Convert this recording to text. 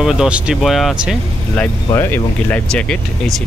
10টি বয়া আছে, লাইফ বয়া এবং কি লাইফ জ্যাকেট। এই ছিল।